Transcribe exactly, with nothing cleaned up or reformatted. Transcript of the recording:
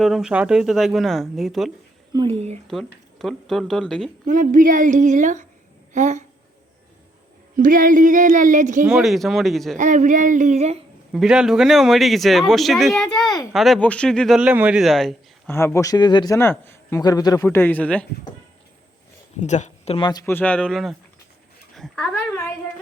ওরকম শার্ট হয়ে তো থাকবে না। দেখি তোল। মরে গেছে। তোল তোল তোল তোল দেখি। মানে বিড়াল ঢুকেছিল। হ্যাঁ, বিড়াল ঢুকেছে, লেজ খেয়ে। মরে গেছে, মরে গেছে। আরে বিড়াল ঢুকেছে। বিড়াল ঢুকে নেই, ও মরে গেছে। বসি দিয়ে, আরে বসি দিয়ে ধরলে মরে যায়। হ্যাঁ, বসি দিয়ে ধরেছে না, মুখের ভিতরে ফুটে গেছে যে। যা, তোর মাছ পোষা আর হলো না। আবার মাছ।